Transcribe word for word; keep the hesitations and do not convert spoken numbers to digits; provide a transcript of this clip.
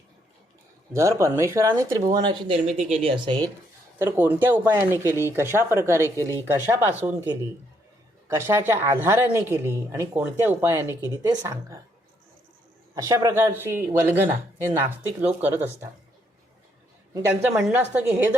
जर परमेश्वराने त्रिभुवनाची निर्मिती केली असेल तर कोणत्या उपायाने केली, कशा प्रकारे केली, कशापासून केली, कशाच्या आधाराने केली आणि कोणत्या उपायाने केली ते सांगा. अशा प्रकारची वल्गना हे नास्तिक लोक करत असतात. त्यांचं म्हणणं असतं की हे जर